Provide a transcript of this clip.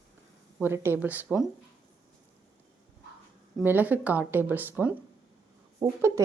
1 table spoon, மிளகு 1/4 table spoon, உப்பு.